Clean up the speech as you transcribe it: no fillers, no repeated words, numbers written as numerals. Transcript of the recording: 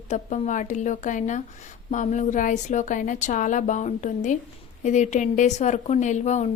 ఉత్తప్పం వాటిల్లోకైనా మామూలుగా రైస్లోకైనా చాలా బాగుంటుంది. ఇది 10 డేస్ వరకు నిల్వ.